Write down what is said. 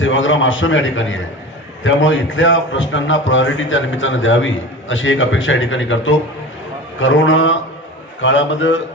सेवाग्राम आश्रम या ठिकाणी आहे, त्यामुळे इथल्या प्रश्नांना प्रायोरिटी त्या निमित्तानं द्यावी अशी एक अपेक्षा या ठिकाणी करतो. करोना काळामध्ये.